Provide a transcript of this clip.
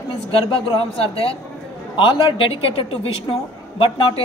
Means Garbhagruhams are there. All are dedicated to Vishnu, but not a